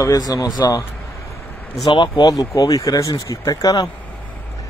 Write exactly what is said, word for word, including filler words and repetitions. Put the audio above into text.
Vezano za, za ovakvu odluku ovih režimskih pekara.